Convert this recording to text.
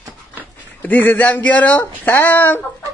This is Sam কি করো? Sam.